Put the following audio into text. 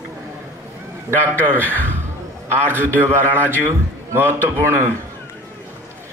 Doctor Arzu Deuba राणाज्यू महत्त्वपूर्ण।